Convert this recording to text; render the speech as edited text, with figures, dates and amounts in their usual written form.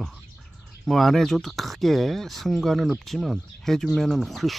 뭐 안 해줘도 크게 상관은 없지만 해주면은 훨씬.